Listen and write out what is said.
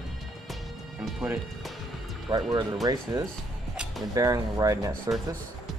And put it right where the race is. The bearing will ride in that surface.